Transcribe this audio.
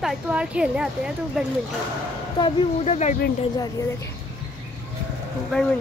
इतवार खेलने आते हैं तो बैडमिंटन, तो अभी उधर बैडमिंटन जा रही है, देखें बैडमिंटन।